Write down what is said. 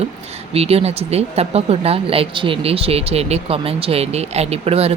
Video నచ్చితే తప్పకుండా like చేయండి, షేర్ చేయండి, కామెంట్ చేయండి. అండ్ ఇప్పటి వరకు.